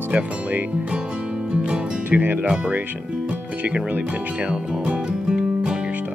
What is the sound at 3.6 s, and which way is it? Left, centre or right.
Speech, right.